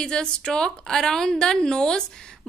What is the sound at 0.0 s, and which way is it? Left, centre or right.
A woman's voice, centre.